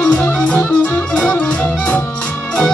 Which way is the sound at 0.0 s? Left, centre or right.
Centre.